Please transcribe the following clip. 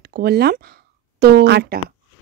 করলাম তো আটা।